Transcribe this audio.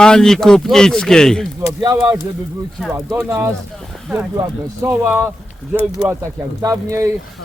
Ani Kupnickiej. Żeby wyzdrowiała, żeby wróciła do nas, żeby była wesoła, żeby była tak jak dawniej.